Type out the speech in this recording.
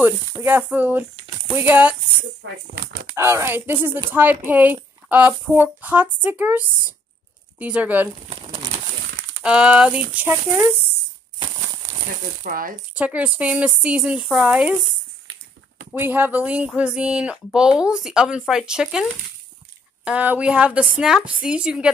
We got food. We got... All right, this is the Taipei pork pot stickers. These are good. The Checkers. Checkers fries. Checkers famous seasoned fries. We have the Lean Cuisine bowls, the oven fried chicken. We have the snaps. These you can get.